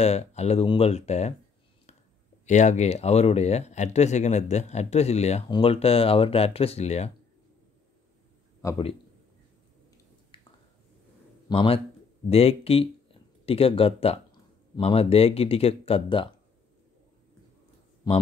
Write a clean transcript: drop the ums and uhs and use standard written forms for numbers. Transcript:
அல்லது உங்கள்கிட்ட එයාගේ அவருடைய அட்ரஸ் එක නැද්ද? அட்ரஸ் இல்லையா? உங்கள்கிட்ட அவர்கிட்ட அட்ரஸ் இல்லையா? அப்படி. මම තෑග්ගි ටික ගත්තා. මම තෑග්ගි ටික ගත්තා.